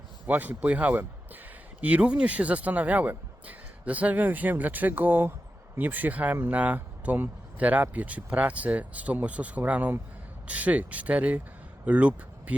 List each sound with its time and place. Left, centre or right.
0.3 s speech: right